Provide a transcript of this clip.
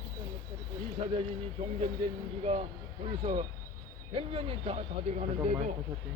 2차 대전이 종전된 지가 벌써 100년이 다 돼가는데도.